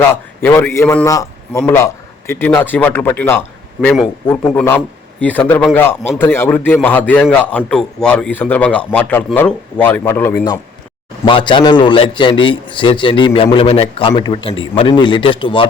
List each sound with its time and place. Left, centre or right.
0.1 s a man's voice: centre